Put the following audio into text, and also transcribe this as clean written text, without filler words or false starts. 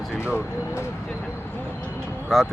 రాత్రి.